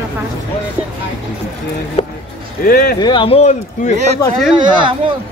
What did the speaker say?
ए अमोल, तू एकटाच जाशील?